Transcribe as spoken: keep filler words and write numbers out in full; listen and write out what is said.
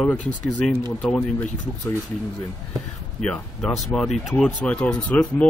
Burger Kings gesehen und dauernd irgendwelche Flugzeuge fliegen sehen. Ja, das war die Tour zweitausendzwölf.